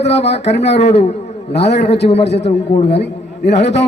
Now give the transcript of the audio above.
Karimnagar road నా దగ్గరకు వచ్చి విమర్శించడం ఇంకోడు. కానీ నేను అడుగుతా.